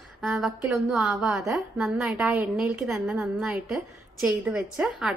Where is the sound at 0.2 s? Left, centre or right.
Centre.